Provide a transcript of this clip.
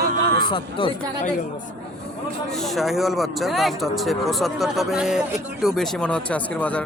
75। শাহিওয়াল বাচ্চা, দাম চাচ্ছে 75, তবে একটু বেশি মনে হচ্ছে আজকের বাজার।